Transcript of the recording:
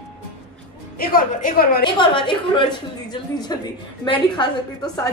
एक और बार, एक और बार, एक और बार, एक और बार, जल्दी जल्दी जल्दी, मैं नहीं खा सकती तो सारी।